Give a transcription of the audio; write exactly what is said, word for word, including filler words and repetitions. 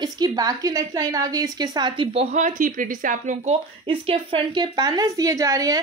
इसकी बैक की नेकलाइन आ गई। इसके साथ ही बहुत ही प्रिटी से आप लोगों को इसके फ्रंट के पैनल्स दिए जा रहे हैं।